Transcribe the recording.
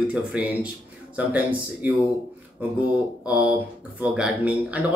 With your friends. Sometimes you go for gardening and all.